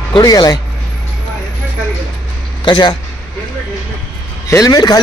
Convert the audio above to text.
कुठे गेलाय? कशा हेल्मेट खाली.